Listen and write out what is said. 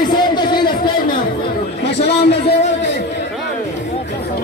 صاحب ته شي د سټیج نه مشران له ځای ورکړئ.